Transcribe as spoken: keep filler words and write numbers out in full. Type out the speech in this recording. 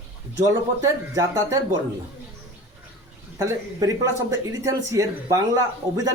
জলপথের যাতায়াতের বর্ণনা। তাহলে Periplus of the Erythraean Sea এর বাংলা অভিধান।